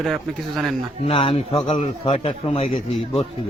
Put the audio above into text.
আপনি কিছু জানেন না? না, আমি সকাল 6টার সময় গেছি বসছি।